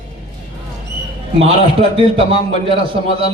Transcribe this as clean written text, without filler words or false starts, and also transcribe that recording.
महाराष्ट्रातील तमाम बंजारा समाजाला.